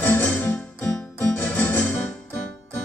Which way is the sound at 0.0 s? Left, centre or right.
Left.